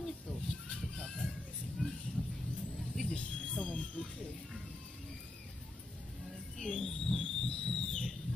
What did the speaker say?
Не то. Видишь, соломку.